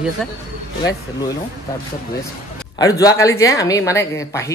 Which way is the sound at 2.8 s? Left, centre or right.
Centre.